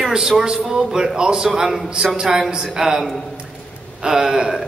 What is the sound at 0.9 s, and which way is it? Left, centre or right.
A man's voice, centre.